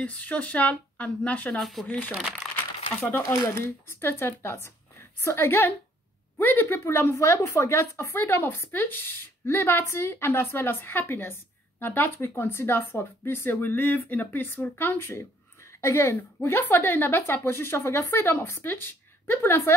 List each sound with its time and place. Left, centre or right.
0.0 s speech: centre
1.6 s speech: centre
1.9 s a woman's voice: left
2.4 s crumpling: centre
3.1 s a woman's voice: left